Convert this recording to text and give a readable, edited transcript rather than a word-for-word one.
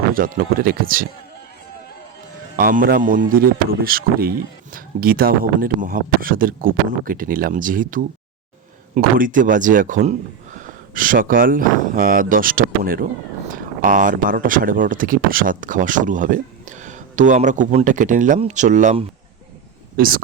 যত্ন করে রেখেছে। আমরা মন্দিরে প্রবেশ করেই গীতা ভবনের মহাপ্রসাদের কুপনও কেটে নিলাম। যেহেতু ঘড়িতে বাজে এখন সকাল 10টা 15, আর 12টা 12:30 থেকে প্রসাদ খাওয়া শুরু হবে। তো আমরা কুপনটা কেটে নিলাম, চললাম।